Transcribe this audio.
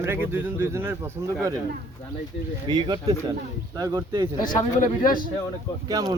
আমরা কি দুজন দুজনের পছন্দ করেন? বিয়ে করতেছেন? তাই করতে এসেছেন? স্বামী বলে বিদেশ। কেমন?